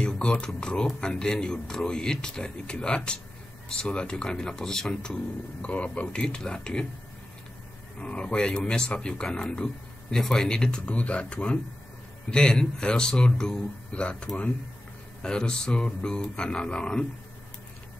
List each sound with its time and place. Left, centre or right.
0.0 s speech: centre
8.0 s speech: centre